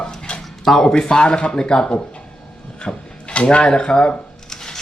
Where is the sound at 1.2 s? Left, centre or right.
Left.